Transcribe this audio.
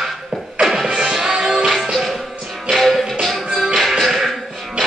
Shadows.